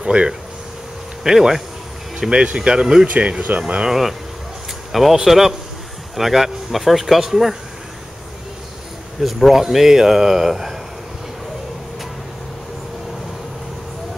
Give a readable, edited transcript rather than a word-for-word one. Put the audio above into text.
Here. Anyway, she got a mood change or something. I don't know. I'm all set up, and I got my first customer. Just brought me a